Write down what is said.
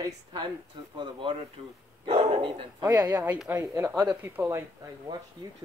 Takes time for the water to get underneath and Oh yeah. And other people, I watched YouTube.